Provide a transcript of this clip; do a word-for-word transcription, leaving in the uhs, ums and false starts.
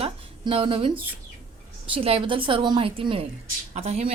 नवनवीन शिलाईबद्दल सर्व माहिती मिळेल. आता हे मी.